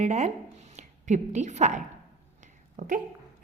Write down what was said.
155. Okay.